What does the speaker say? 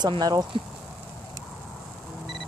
Some metal.